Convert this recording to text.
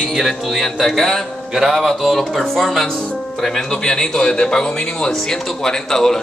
Y el estudiante acá graba todos los performances. Tremendo pianito desde pago mínimo de $140.